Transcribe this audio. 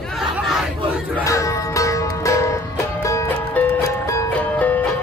Cultural.